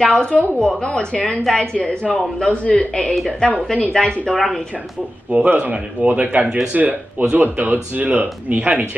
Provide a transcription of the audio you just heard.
假如说我跟我前任在一起的时候，我们都是 AA 的，但我跟你在一起都让你全付。我会有什么感觉？我的感觉是，我如果得知了你和你前